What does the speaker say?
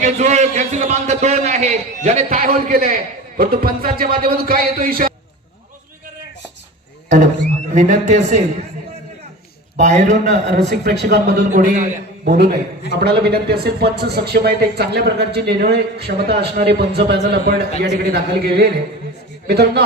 जो जर्सी क्रमांक 2 आहे, ज्याने थाय होल्ड केलंय, परंतु पंचांच्या माध्यमातून काय येतो इशारा? हॅलो, विनंती असेल, बाहेरून रसिक प्रेक्षकांमधून कोणी बोलू नये. आपणाला विनंती असेल, पंच सक्षम आहेत, एक चांगल्या प्रकारची निर्णय क्षमता असणारे पंच पॅनल आपण या ठिकाणी दाखल केलेले आहे. मित्रांनो.